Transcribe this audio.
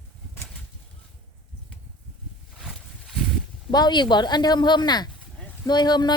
บ่เอาอีกบ่อันเฮิมเฮิมน่ะ หน่วยเฮิม